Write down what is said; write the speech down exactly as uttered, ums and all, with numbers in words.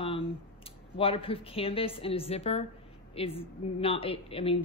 Um, waterproof canvas and a zipper is not, it, I mean,